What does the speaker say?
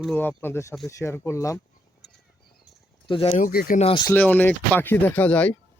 আপনাদের সাথে শেয়ার করলাম। তো যাই হোক, এখানে আসলে অনেক পাখি দেখা যায়।